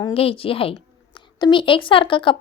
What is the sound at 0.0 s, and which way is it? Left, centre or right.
A woman's voice, left.